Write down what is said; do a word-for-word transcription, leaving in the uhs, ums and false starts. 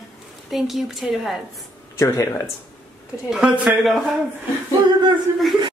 Thank you, Potato Heads. Joe Tato Heads. Potato. Potato Heads. Look at this.